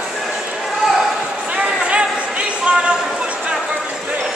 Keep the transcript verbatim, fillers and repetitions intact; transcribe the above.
Clear your hips, knees wide open, push back over your face.